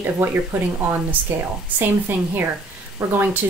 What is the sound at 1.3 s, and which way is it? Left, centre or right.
Speech, right.